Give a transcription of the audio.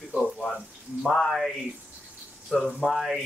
Difficult one. My